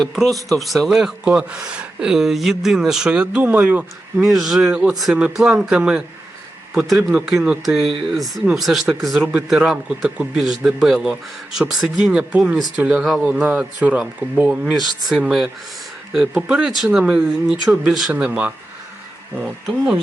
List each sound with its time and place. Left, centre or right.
0.0 s speech: centre; by 3.8 s right
4.2 s speech: centre
4.7 s speech: centre
7.1 s speech: centre
9.2 s speech: centre
18.1 s speech: centre
19.6 s speech: centre